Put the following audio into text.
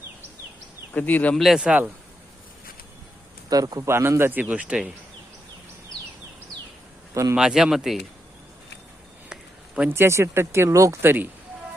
कधी रमले असाल तर खूप आनंदाची गोष्ट आहे. पण माझ्या मते 85% लोक तरी.